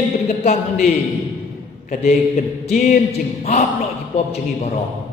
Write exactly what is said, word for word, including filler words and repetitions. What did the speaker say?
Pengkentang ni kade kentien jing map no ki pop jingi barong.